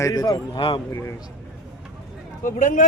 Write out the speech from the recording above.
आहे त्याच्यात. हा, बरोबर. बुडन.